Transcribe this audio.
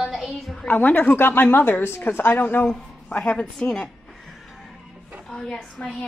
I wonder who got my mother's, because I don't know. I haven't seen it. Oh, yes, my hand.